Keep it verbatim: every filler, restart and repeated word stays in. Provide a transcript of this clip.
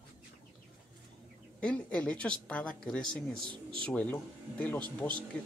El helecho espada crece en el suelo de los bosques.